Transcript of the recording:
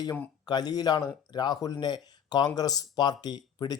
കലിയിലാണ് രാഹുലിനെ കോൺഗ്രസ് പാർട്ടി.